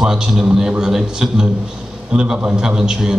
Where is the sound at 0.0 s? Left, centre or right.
Centre.